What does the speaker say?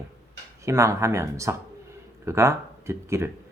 희망하면서 그가 듣기를.